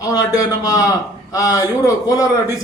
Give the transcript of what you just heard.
ನಮ್ಮ ಇವರು ಕೋಲಾರ DC.